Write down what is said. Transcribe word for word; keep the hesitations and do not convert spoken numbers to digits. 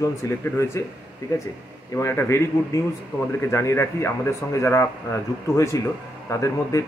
জন selected হয়েছে, ঠিক আছে? এবং একটা very good news তোমাদেরকে জানিয়ে রাখি, আমাদের সঙ্গে যারা যুক্ত হয়েছিল তাদের মধ্যে।